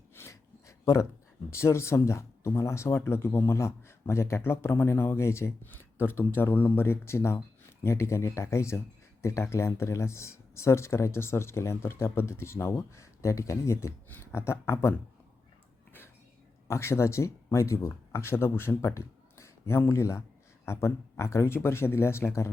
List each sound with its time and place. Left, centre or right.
0.1 s a sound: left
1.5 s speech: left
16.6 s speech: left